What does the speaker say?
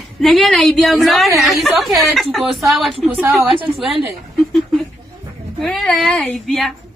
Nani anaibia, mnaona? It's okay, tuko sawa, tuko sawa, wacha tuende. Mnaona yeye anaibia.